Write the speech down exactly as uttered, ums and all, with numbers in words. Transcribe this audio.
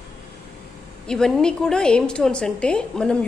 ఇవన్నీ కూడా ఏం స్టోన్స్ అంటే మనం.